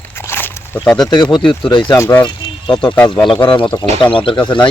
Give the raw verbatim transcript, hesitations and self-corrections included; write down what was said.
তো তাদের থেকে প্রতি উত্তর আইছে, আমরা তত কাজ ভালো করার মতো ক্ষমতা আমাদের কাছে নাই।